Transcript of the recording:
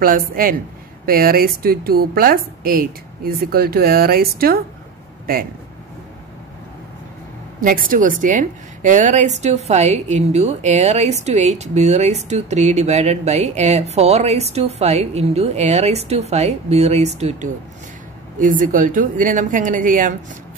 Plus n. A raise to 2 plus 8 is equal to a raise to 10. Next question, a raise to 5 into a raise to 8 b raise to 3 divided by 4 raise to 5 into a raise to 5 b raise to 2 is equal to, ഇതിനെ നമുക്ക് എങ്ങനെ ചെയ്യാം?